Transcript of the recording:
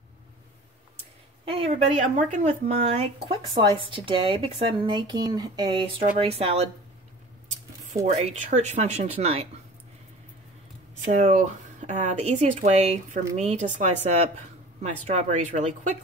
Hey everybody, I'm working with my Quickslice today because I'm making a strawberry salad for a church function tonight. So the easiest way for me to slice up my strawberries really quickly